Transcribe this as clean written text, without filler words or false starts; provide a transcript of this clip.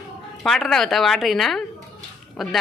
Water తాగుతా? Water అయినా వద్దా?